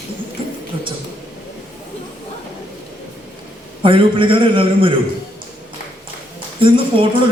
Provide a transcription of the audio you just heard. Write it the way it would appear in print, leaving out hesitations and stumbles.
വൈലോപ്പിള്ളിക്കാരെല്ലാവരും വരും. ഇന്ന് ഫോട്ടോ.